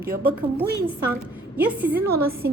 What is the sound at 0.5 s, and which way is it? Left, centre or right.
Speech, centre.